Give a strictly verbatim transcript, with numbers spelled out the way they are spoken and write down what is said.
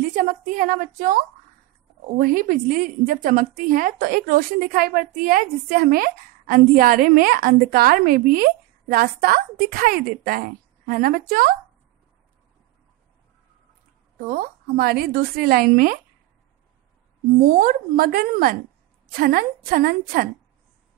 चमकती है ना बच्चों, वही बिजली जब चमकती है तो एक रोशनी दिखाई पड़ती है, जिससे हमें अंधियारे में, अंधकार में भी रास्ता दिखाई देता है, है ना बच्चों। तो हमारी दूसरी लाइन में मोर मगन मन छनन छनन छन।